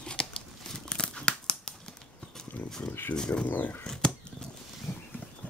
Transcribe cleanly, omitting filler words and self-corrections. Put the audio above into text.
I probably should have got a knife.